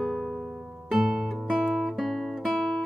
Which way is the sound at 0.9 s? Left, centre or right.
Centre.